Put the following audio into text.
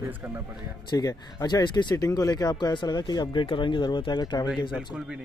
Face करना पड़ेगा। ठीक है। अच्छा, इसकी सीटिंग को लेकर आपको ऐसा लगा कि अपग्रेड करवाने की ज़रूरत है अगर ट्रैवल के हिसाब से? बिल्कुल भी नहीं।